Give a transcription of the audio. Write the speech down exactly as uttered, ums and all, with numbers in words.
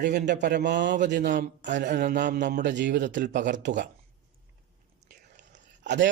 കഴിവിന്റെ പരമാവധി നാം നാം നമ്മുടെ ജീവിതത്തിൽ പകർത്തുക. അതേ.